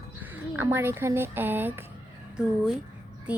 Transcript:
আমার এখানে 1, 2, 3।